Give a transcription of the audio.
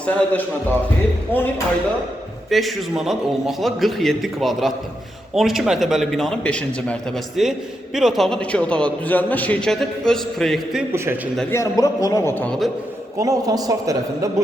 Sənədləşmə daxil 10 il ayda 500 manat olmaqla 47 kvadratdır. 12 mərtəbəli binanın 5-ci mərtəbəsidir. Bir otağın iki otağa düzəlmə şirkətin öz proyekti bu şəkildədir. Yəni bura qonaq otağıdır. Qonaq otağının sağ tərəfində bu.